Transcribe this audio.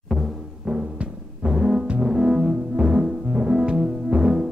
(no speech)